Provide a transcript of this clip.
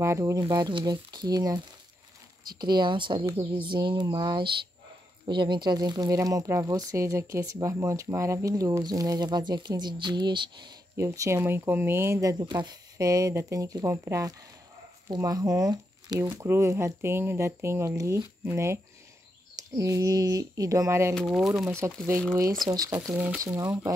Barulho, barulho aqui, né? De criança ali do vizinho, mas eu já vim trazer em primeira mão para vocês aqui esse barbante maravilhoso, né? Já fazia 15 dias, eu tinha uma encomenda do café, ainda tenho que comprar o marrom e o cru, eu já tenho, ainda tenho ali, né? E do amarelo ouro, mas só que veio esse, eu acho que a cliente não vai.